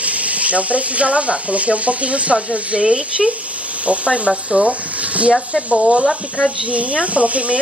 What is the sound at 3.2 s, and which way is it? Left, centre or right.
Speech, centre.